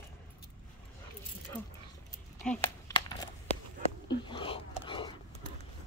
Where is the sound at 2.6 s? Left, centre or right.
Centre.